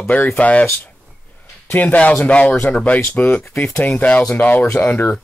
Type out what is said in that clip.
Very fast. $10,000 under Basebook, $15,000 under